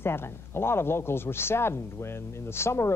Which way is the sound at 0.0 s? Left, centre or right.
Left.